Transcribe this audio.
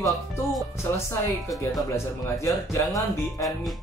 Waktu selesai kegiatan belajar mengajar, jangan di end.